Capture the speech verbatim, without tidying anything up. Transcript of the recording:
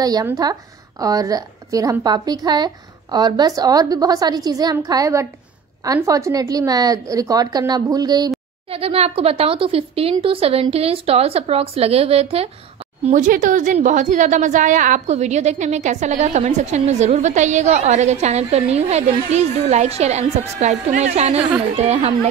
यम था। और फिर हम पापड़ी खाए और बस और भी बहुत सारी चीज़ें हम खाए, बट अनफॉर्चुनेटली मैं रिकॉर्ड करना भूल गई। अगर मैं आपको बताऊं तो fifteen to seventeen stalls approx लगे हुए थे। मुझे तो उस दिन बहुत ही ज़्यादा मज़ा आया। आपको वीडियो देखने में कैसा लगा कमेंट सेक्शन में ज़रूर बताइएगा। और अगर चैनल पर न्यू है then please do like, share and subscribe to my channel. मिलते हैं हम।